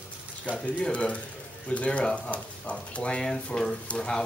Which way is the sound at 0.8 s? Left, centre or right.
Left.